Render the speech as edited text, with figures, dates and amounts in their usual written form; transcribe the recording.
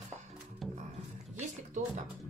Если кто-то